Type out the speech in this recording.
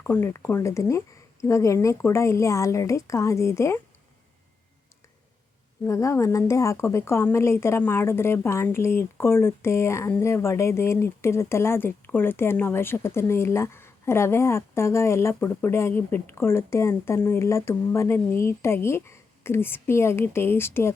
ಇಟ್ಕೊಂಡಿದ್ದೀನಿ. ಇವಾಗ ಎಣ್ಣೆ ಕೂಡ ಇಲ್ಲಿ ಆಲ್ರೆಡಿ ಕಾದಿದೆ. ಇವಾಗ ಒಂದೊಂದೇ ಹಾಕೋಬೇಕು. ಆಮೇಲೆ ಈ ಥರ ಮಾಡಿದ್ರೆ ಬಾಣಲಿ ಇಟ್ಕೊಳ್ಳುತ್ತೆ, ಅಂದರೆ ವಡೆದೇನು ಹಿಟ್ಟಿರುತ್ತಲ್ಲ ಅದು ಇಟ್ಕೊಳ್ಳುತ್ತೆ ಅನ್ನೋ ಅವಶ್ಯಕತೆಯೂ ಇಲ್ಲ. ರವೆ ಹಾಕಿದಾಗ ಎಲ್ಲ ಪುಡಿ ಪುಡಿಯಾಗಿ ಬಿಟ್ಕೊಳ್ಳುತ್ತೆ ಅಂತಲೂ ಇಲ್ಲ. ತುಂಬಾ ನೀಟಾಗಿ ಕ್ರಿಸ್ಪಿಯಾಗಿ ಟೇಸ್ಟಿಯಾಗಿ.